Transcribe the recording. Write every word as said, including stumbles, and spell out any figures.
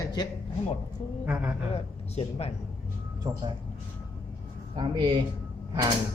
เช็ดให้หมด อ่าอ่า แล้วก็เขียนใหม่ จบแล้ว สามเอ ผ่าน